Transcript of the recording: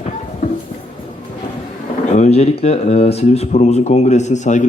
Öncelikle Silivrispor'umuzun kongresini saygıyla